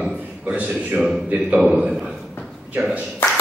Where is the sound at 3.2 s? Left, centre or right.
Left.